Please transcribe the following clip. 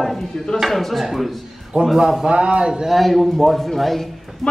Infiltração, essas coisas. Quando lavar, aí o móvel vai.